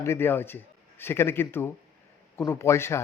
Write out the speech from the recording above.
দেওয়া হয়েছে। সেখানে কিন্তু কোনো পয়সা।